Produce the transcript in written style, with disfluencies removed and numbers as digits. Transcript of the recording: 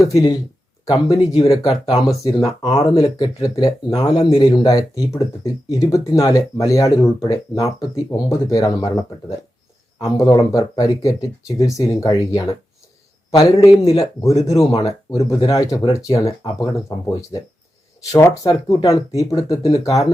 ഫിലിൽ company ജീവനക്കാർ താമസിച്ചിരുന്ന 6 നില കെട്ടിടത്തിലെ 4-ാം നിലയിലുണ്ടായ തീപിടുത്തത്തിൽ 24 മലയാളികൾ ഉൾപ്പെടെ 49 പേരാണ് മരണപ്പെട്ടത്. 50ഓളം പേർ പരിക്കേറ്റ് ചികിത്സയിലും കഴിയുകയാണ്. പലരുടെയും നില ഗുരുതരവുമാണ്. ഒരു ബുധനാഴ്ച പുലർച്ചെയാണ് അപകടം സംഭവിച്ചത്. ഷോർട്ട് സർക്യൂട്ടാണ് തീപിടുത്തത്തിന്.